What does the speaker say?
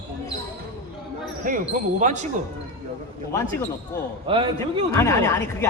형님, 그럼 5반칙은? 5반칙은 없고. 아이, 그게 어디 아니 그게.